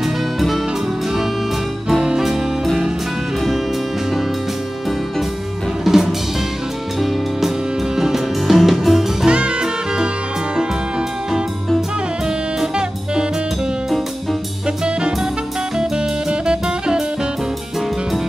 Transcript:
(no speech)